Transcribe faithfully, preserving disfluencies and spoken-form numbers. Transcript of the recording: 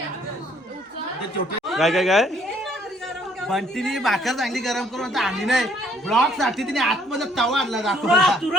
काय काय काय? बंटीने भाकर चांगली गरम करून आता आणली नाही, ब्लॉग साठी तिने आतमध्ये तवा आणला दाखवला.